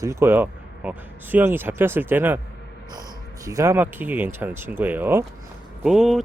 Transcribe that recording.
들고요. 수형이 잡혔을 때는 기가 막히게 괜찮은 친구예요. Good.